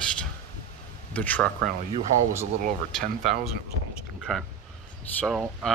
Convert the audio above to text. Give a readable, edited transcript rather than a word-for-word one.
The truck rental. UHaul was a little over 10,000. It was almost okay. So.